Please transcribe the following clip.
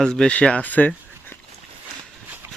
বেশি আছে।